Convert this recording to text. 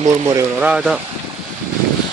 Mormore Onorata.